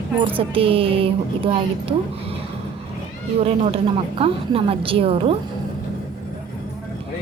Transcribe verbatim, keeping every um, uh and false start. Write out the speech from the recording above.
ಮೂರು ಸತಿ ಇದು ಆಗಿತ್ತು. ಇವರೇ ನೋಡ್ರಿ ನಮ್ಮ ಅಕ್ಕ, ನಮ್ಮ ಅಜ್ಜಿಯವರು.